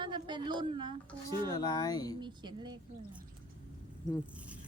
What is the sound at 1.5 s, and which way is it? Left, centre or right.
Speech, centre.